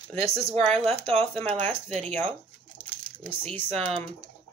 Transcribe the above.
This is where I left off in my last video. You see some